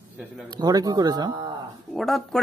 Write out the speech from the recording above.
ঘরে কি করেছে? হঠাৎ করে।